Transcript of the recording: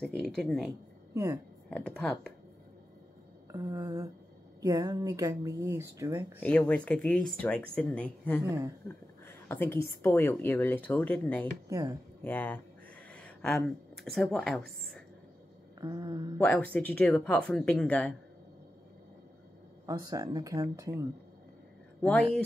With you, didn't he? Yeah. At the pub. Yeah, and he gave me Easter eggs. He always gave you Easter eggs, didn't he? Yeah. I think he spoilt you a little, didn't he? Yeah. Yeah. So what else? What else did you do apart from bingo? I sat in the canteen. Why are you